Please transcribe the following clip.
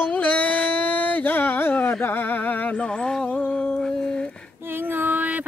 Lê ra ra nói.